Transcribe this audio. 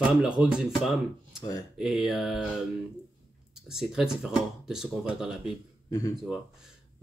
Femme, le rôle d'une femme, et c'est très différent de ce qu'on voit dans la Bible, tu vois.